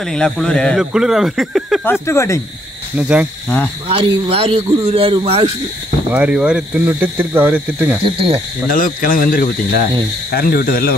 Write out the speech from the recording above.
இல்லைங்களா குளிர்? இல்லை, குளிர். First coating. என்ன சாங்? வாரி வாரி கொடுக்குறாரு மாசு. வாரி வாரி தின்னுட்டு திருப்பி அவரே திட்டுங்க. திட்டுங்க. இந்த அளவுக்கு கிழங்கு வந்திருக்கு பார்த்தீங்களா? கரண்டி விட்டு வெளில.